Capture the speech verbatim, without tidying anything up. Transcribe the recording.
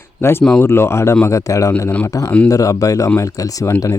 Guys, మా ఊర్లో ఆడ మగ తేడా ఉండదన్నమాట. అందరూ అబ్బాయిలు అమ్మాయిలు కలిసి వంట అనేది.